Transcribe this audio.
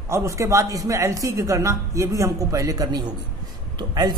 और उसके बाद इसमें LC की गणना ये भी हमको पहले करनी होगी। तो LC।